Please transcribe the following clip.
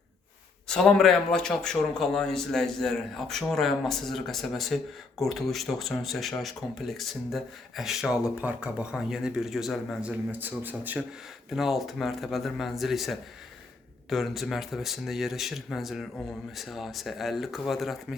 Salam Rayonlar Abşeron kanalının izləyiciləri. Abşeron rayon Masazır qəsəbəsi Qurtuluş 93 yaşayış kompleksində əşyalı parka baxan yeni bir gözəl mənzilimiz çıxıb satışa. Bina 6 mərtəbədir, mənzil isə 4-cü mərtəbəsində yerləşir. Mənzilin ümumi sahəsi 50 kvadrat.